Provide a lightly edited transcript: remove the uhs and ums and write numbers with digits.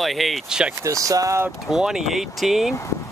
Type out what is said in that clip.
Hey, check this out, 2018.